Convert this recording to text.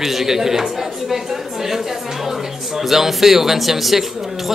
J'ai calculé. Nous avons fait au XXe siècle.